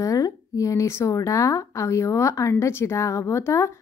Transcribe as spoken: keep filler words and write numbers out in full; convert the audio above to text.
یعنی سوډا او یوه انډه چې دا هغه به ورته.